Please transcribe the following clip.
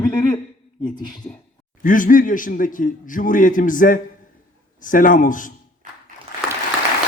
Gibileri yetişti. 101 yaşındaki Cumhuriyetimize selam olsun.